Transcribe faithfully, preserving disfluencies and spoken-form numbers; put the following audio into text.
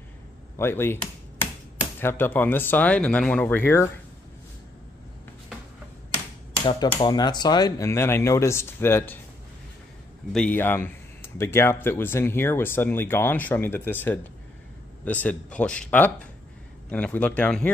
Lightly tapped up on this side, and then one over here. Tapped up on that side, and then I noticed that the um, the gap that was in here was suddenly gone, showing me that this had this had pushed up. And then if we look down here,